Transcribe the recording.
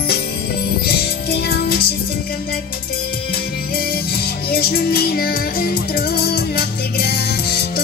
Te aud și simt că-mi dai putere. Ești lumină într-o noapte grea.